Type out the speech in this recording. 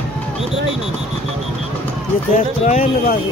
یہ تے ترے نے بس۔